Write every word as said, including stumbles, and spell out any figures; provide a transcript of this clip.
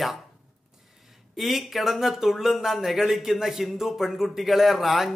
ഈ കിടന്ന് തുള്ളുന്ന നെകളിക്കുന്ന ഹിന്ദു പെൺകുട്ടികളെ റാഞ്ചി.